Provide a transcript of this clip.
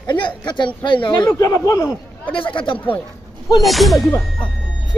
Ɛnyɛ cut and point na. Na me kura ma bɔ me ho. Ɔde sɛ cut and point. Wo na ti ma adwuma.